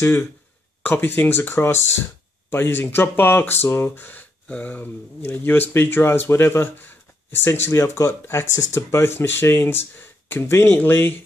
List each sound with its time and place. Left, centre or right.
0.0 s speech: left
7.8 s speech: left